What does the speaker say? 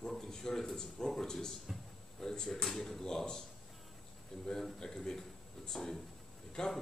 inheritance of properties, right? So I can make a glass, and then I can make, let's say, a cup.